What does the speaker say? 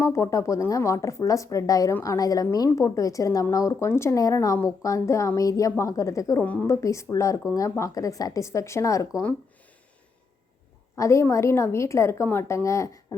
போட்டால் போதுங்க, வாட்டர் ஃபுல்லாக ஸ்ப்ரெட் ஆயிரும். ஆனால் இதில் மீன் போட்டு வச்சுருந்தோம்னா ஒரு கொஞ்சம் நேரம் நாம் உட்காந்து அமைதியாக பார்க்குறதுக்கு ரொம்ப பீஸ்ஃபுல்லாக இருக்குங்க. பார்க்குறதுக்கு சாட்டிஸ்ஃபேக்ஷனாக இருக்கும். அதே மாதிரி நான் வீட்டில் இருக்க மாட்டேங்க.